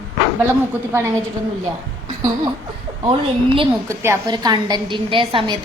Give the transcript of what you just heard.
ഇവിടെ മൂക്കുത്തി പണയം വെച്ചിട്ടൊന്നുമില്ല. ഓള് വലിയ മൂക്കുത്തി. അപ്പൊ ഒരു കണ്ടന്റിന്റെ സമയത്ത്.